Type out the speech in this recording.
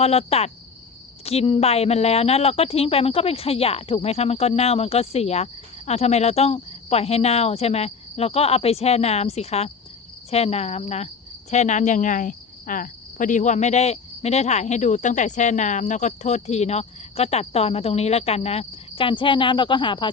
อเราตัด กินใบมันแล้วนะเราก็ทิ้งไปมันก็เป็นขยะถูกไหมคะมันก็เน่ามันก็เสียทำไมเราต้องปล่อยให้เน่าใช่ไหมเราก็เอาไปแช่น้ำสิคะ แช่น้ำนะแช่น้ำยังไง พอดีหัวไม่ได้ถ่ายให้ดูตั้งแต่แช่น้ำเนาะก็โทษทีเนาะก็ตัดตอนมาตรงนี้แล้วกันนะการแช่น้ำเราก็หาภา